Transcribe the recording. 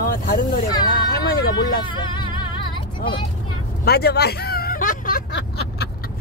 다른 노래구나. 할머니가 몰랐어. 맞아, 맞아.